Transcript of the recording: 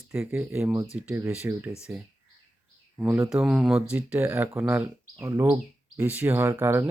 থেকে এই মসজিদটা ভেসে উঠেছে। মূলত মসজিদটা এখন আর লোক বেশি হওয়ার কারণে।